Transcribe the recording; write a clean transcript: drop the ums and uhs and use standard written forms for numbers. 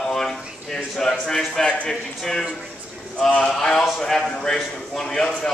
On his Transpac 52. I also happen to race with one of the other